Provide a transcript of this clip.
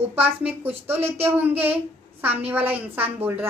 उपवास में कुछ तो लेते होंगे, सामने वाला इंसान बोल रहा।